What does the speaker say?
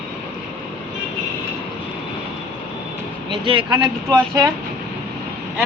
এই যে এখানে দুটো আছে।